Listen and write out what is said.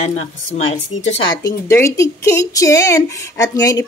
Mga smiles dito sa ating dirty kitchen. At ngayon,